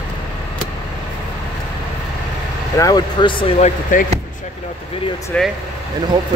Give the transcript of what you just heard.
And I would personally like to thank you for checking out the video today, and hopefully